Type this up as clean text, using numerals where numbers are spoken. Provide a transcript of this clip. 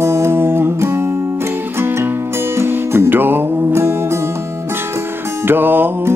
Don't, don't.